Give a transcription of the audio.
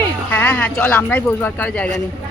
হ্যাঁ হ্যাঁ চল, আমরাই বসবার কারো জায়গা নেই।